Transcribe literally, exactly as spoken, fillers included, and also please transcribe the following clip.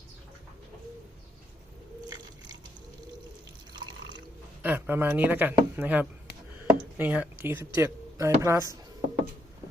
อ่ะ ประมาณนี้แล้วกันนะครับ นี่ฮะ จี สิบเจ็ด i Plus.